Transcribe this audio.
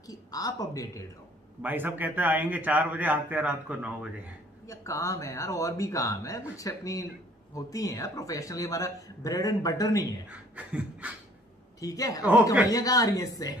कि आप अपडेटेड रहो। भाई साहब कहते हैं आएंगे 4 बजे, आते हैं रात को 9 बजे। ये काम है यार, और भी काम है, कुछ अपनी होती है यार प्रोफेशनली, हमारा bread and butter नहीं है। ठीक है, कमाइयाँ कहाँ आ रही है इससे?